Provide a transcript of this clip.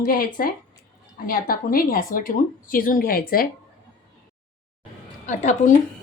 घ्यायचं आहे आणि आता आपण हे गॅसवर ठेवून शिजून घ्यायचं आहे. आता आपण.